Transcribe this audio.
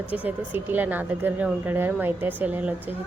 వచ్చేసి అయితే సిటీలో నా దగ్గరనే ఉంటాడు, కానీ మా ఇద్దరు చెల్లెలు వచ్చేసి.